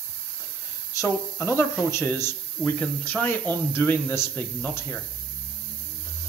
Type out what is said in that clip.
So another approach is we can try undoing this big nut here.